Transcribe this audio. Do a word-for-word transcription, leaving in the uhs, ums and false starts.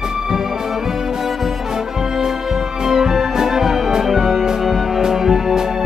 (no speech)